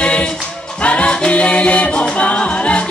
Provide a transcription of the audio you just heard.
Alakiyeye mo ba.